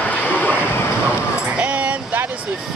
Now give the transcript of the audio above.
And that is the